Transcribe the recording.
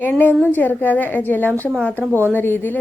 എണ്ണയൊന്നും ചേർക്കാതെ ജലാംശം മാത്രം പോകുന്ന രീതിയിൽ.